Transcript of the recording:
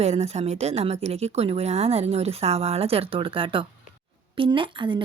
വരുന്ന സമയത്ത് നമുക്കിതിലേക്ക് കുനുകുനാന്നരിഞ്ഞ ഒരു സവാള ചേർത്ത് കൊടുക്കാം കേട്ടോ. പിന്നെ അതിന്റെ